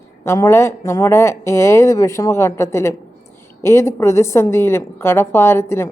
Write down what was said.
നമ്മളെ നമ്മുടെ ഏത് വിഷമഘട്ടത്തിലും ഏത് പ്രതിസന്ധിയിലും കടഭാരത്തിലും.